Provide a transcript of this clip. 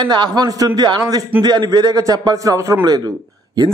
ఆహ్వానిస్తుంది, ఆనందిస్తుంది అని వేరేగా చెప్పాల్సిన అవసరం లేదు.